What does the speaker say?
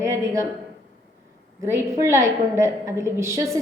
വളരെയധികം ഗ്രേറ്റ്ഫുള്ളായിക്കൊണ്ട് അതിൽ വിശ്വസിച്ച്.